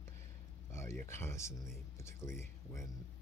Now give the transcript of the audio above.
You're constantly, particularly when